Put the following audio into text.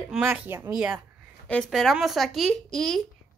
Magia, mira. Esperamos aquí y...